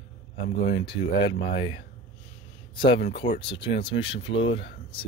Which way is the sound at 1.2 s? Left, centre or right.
Left.